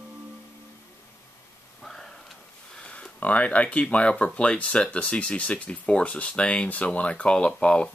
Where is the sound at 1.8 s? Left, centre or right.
Centre.